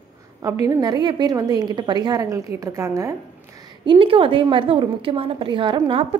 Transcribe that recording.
அப்படின்னு நிறைய பேர் வந்து என்கிட்ட பரிகாரங்கள் கேட்டிருக்காங்க. இன்றைக்கும் அதே மாதிரி தான் ஒரு முக்கியமான பரிகாரம்.